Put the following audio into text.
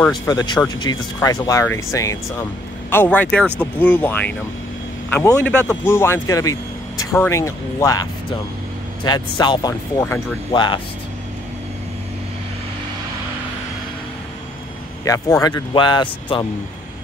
For the Church of Jesus Christ of Latter-day Saints. Oh, right there's the blue line. I'm willing to bet the blue line's going to be turning left to head south on 400 West. Yeah, 400 West.